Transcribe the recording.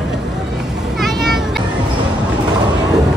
Sayang.